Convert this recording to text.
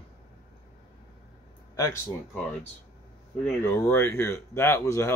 Excellent cards. They're going to go right here. That was a hell.